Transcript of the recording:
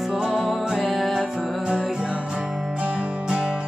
Forever young.